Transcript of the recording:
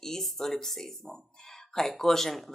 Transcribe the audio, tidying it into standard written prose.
із соліпсизмом. Хай кожен